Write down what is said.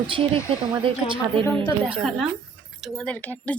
গুছিয়ে রেখে তোমাদেরকে ছাদে নিয়ে তো দেখালাম তোমাদেরকে একটা।